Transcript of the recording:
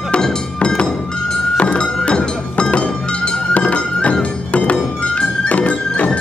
(no speech)